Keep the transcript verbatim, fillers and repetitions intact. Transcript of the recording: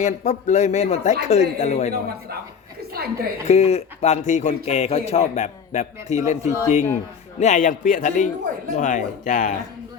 นปุ๊บเลยเมนมันแต่คืนตะลวยหน่อย คือบางทีคนแก่เขาชอบแบบแบบที่เล่นที่จริง เนี่ยอย่างเปี้ยทันนี่หน่อยจ้า